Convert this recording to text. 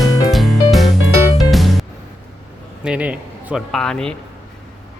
นี่ส่วนปลานี้